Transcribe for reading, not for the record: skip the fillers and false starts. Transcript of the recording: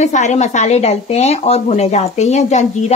सारे मसाले डलते हैं और भुने जाते हैं। जहाँ जीरा।